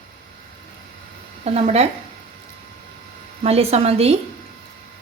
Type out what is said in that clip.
അപ്പം നമ്മുടെ മല്ലിസമ്മന്തി.